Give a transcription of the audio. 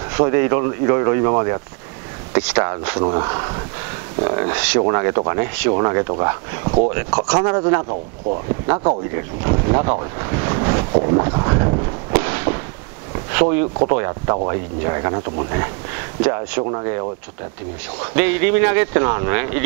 それでいろいろ今までやってきたその四方投げとかね、四方投げとか、こう必ず中をこう中を入れる、中を入れる、こう中、そういうことをやった方がいいんじゃないかなと思うんでね。じゃあ四方投げをちょっとやってみましょうか。で、入り身投げっていうのはね、入